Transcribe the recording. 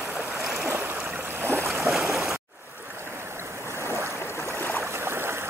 (no speech)